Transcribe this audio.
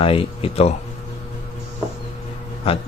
Ay ito. At